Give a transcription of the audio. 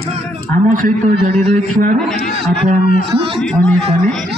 ଆମ ସହିତ ଯୋଡ଼ି ରହିଥିବାରୁ ଆପଣଙ୍କୁ ଅନେକ ଅନେକ।